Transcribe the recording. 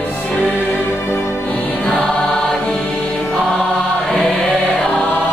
主。